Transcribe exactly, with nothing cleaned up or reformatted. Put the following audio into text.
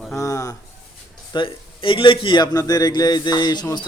হ্যাঁ, তো এগুলো কি আপনাদের? এগুলো এই যে এই সমস্ত।